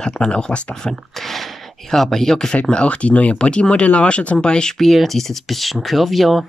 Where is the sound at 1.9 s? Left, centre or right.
Centre.